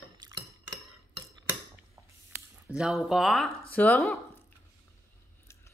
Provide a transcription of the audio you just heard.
Giàu có, sướng.